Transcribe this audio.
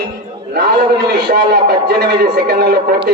4 నిమిషాల 18 సెకండ్లు పూర్తి.